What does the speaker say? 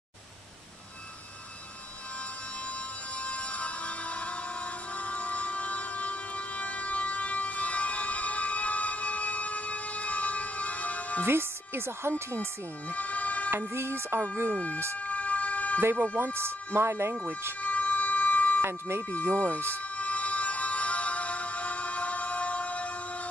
This is a hunting scene, and these are runes. They were once my language, and maybe yours.